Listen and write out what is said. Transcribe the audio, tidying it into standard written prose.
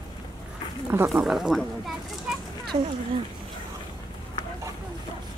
I don't know where that went. Over there.